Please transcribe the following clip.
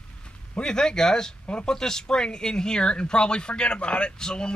What do you think, guys? I'm gonna put this spring in here and probably forget about it, so when